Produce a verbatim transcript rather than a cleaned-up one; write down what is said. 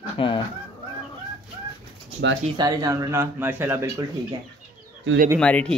हाँ, बाकी सारे जानवर ना माशाल्लाह बिल्कुल ठीक हैं, चूज़े भी हमारे ठीक।